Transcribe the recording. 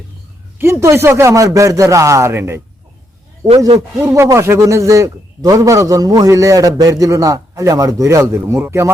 কিন্তু ওই চোখে আমার বের দিয়ে রাহারে নেই। ওই যে পূর্ব পাশে কোনে যে 10-12 জন মহিলা একটা বের দিল না, খালি আমার ধৈর্যাল দিল।